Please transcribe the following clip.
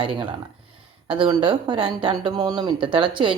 കാര്യങ്ങളാണ്. അതുകൊണ്ട് ഒരു 2-3 മിനിറ്റ് തിളച്ച് കഴിഞ്ഞ്.